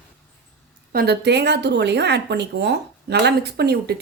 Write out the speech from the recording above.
இப்போ அந்த தேங்காய் துருவலையும் ஆட் பண்ணிக்குவோம். நல்லா மிக்ஸ் பண்ணி விட்டுக்கலாம்.